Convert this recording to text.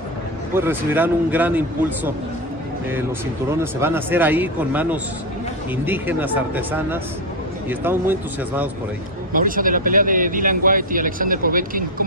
Pues recibirán un gran impulso. Los cinturones se van a hacer ahí con manos indígenas, artesanas, y estamos muy entusiasmados por ello. Mauricio, de la pelea de Dillian Whyte y Alexander Povetkin, ¿cómo